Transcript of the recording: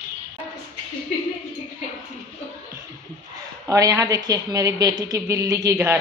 और यहाँ देखिए मेरी बेटी की बिल्ली की घर।